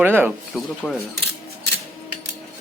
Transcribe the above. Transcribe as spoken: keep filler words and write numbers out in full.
করে দাও, টুকরো করে দাও।